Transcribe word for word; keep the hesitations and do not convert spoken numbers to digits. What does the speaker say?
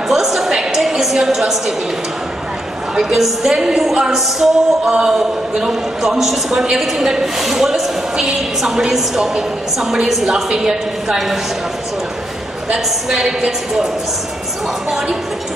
Worst affected is your trustability, because then you are so uh, you know conscious about everything that you always feel somebody is talking, somebody is laughing at you, kind of stuff. So that's where it gets worse. So according to